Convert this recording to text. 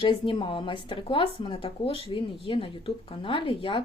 Вже знімала майстер-клас, у мене також він є на YouTube каналі, як